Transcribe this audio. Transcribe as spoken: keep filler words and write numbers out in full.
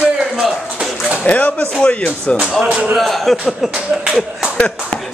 Very much. Elvis Williamson. All right.